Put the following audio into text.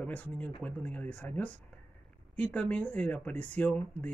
También es un niño en cuento, un niño de 10 años. Y también la aparición de